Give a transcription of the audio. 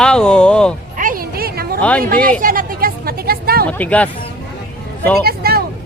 Ah, oo. Ay, hindi. Namurong Ah, hindi. Na siya, natigas. Matigas daw. Matigas. So, Matigas daw.